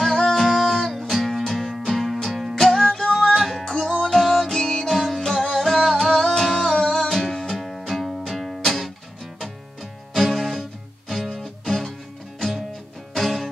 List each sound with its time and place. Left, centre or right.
0.0 s music: centre
3.3 s music: centre
3.6 s music: centre
10.1 s music: centre
12.4 s music: centre